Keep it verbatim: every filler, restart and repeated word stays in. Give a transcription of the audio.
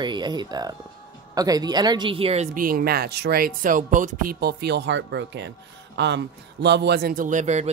I hate that. Okay, the energy here is being matched, right? So both people feel heartbroken. Um, love wasn't delivered with